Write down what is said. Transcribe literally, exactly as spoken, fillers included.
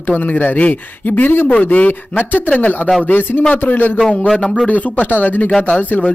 வந்துக்கிறாரு. இப்படி இருக்கும்போது நட்சத்திரங்கள், அதாவது சினிமா துறையில் இருக்கவங்க நம்மளுடைய சூப்பர் ஸ்டார் ரஜினிகாந்த் அரசியல்.